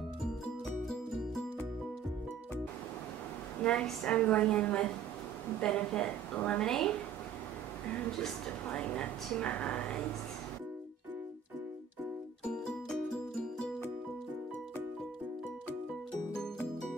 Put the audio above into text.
Next, I'm going in with Benefit Lemonade. I'm just applying that to my eyes.